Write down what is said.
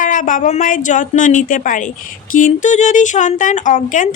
তারা বাবা মায়ের যত্ন নিতে পারে। কিন্তু যদি সন্তান অজ্ঞান।